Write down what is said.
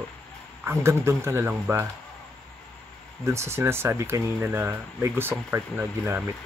Hanggang doon ka na lang ba? Doon sa sinasabi kanina na may gustong part na ginamit.